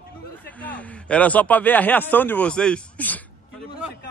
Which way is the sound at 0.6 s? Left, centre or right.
Centre.